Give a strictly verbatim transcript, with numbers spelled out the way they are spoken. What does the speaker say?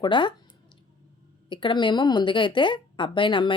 కూడా. ఇక్కడ మేము ముందుగా అయితే అబ్బాయిని అమ్మాయి.